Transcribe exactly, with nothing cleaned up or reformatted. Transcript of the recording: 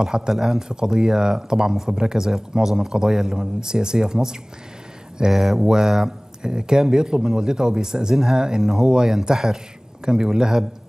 حتى الآن في قضية طبعا مفبركة زي معظم القضايا السياسية في مصر. وكان بيطلب من والدته أو بيستأذنها إن هو ينتحر، كان بيقول لها.